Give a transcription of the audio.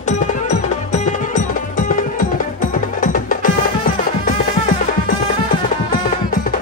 (no speech)